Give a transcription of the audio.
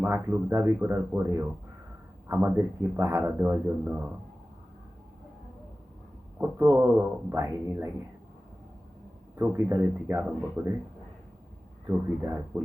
মাখলুক দাবি করার পরেও আমাদেরকে পাহারা দেওয়ার জন্য কত বাহিনী লাগে, চৌকিদারের থেকে আরম্ভ করে চৌকিদার, পুলিশ।